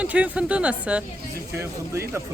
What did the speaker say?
Köyün fındığı nasıl? Bizim köyün fındığı da.